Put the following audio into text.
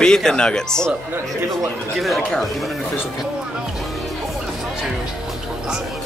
Beat the Nuggets. Hold up. No, give it one. Give it a count. Give it an official count. 2, 126.